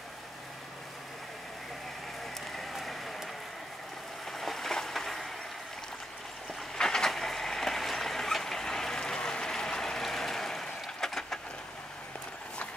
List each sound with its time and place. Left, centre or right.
2.7 s applause: centre
4.3 s a sound: centre
6.8 s train: centre
7.1 s vehicle: centre